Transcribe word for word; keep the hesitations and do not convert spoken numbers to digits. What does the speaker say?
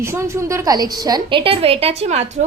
ভীষণ সুন্দর কালেকশন। এটার ওয়েট আছে মাত্র।